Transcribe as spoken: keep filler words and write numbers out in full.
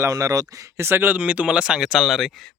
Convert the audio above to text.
लावणार आहोत, हे सगळं मी तुम्हाला सांगत चालणार आहे.